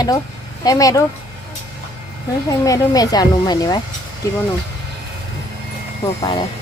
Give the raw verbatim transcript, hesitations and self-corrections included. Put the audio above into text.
ดูให้แม่ดู ให้แม่ดูแม่จะเอานมให้นี่ไว้กินว่านม ลงไปเลย